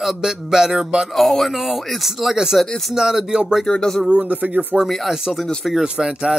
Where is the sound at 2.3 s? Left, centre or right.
Centre.